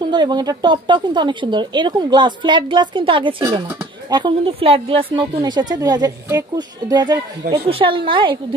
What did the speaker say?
সুন্দর এবং এটা টপটাও কিন্তু অনেক সুন্দর। এরকম glass, flat glass কিন্তু আগে ছিল না, এখন কিন্তু ফ্ল্যাট গ্লাস নতুন এসেছে 2021 সাল না,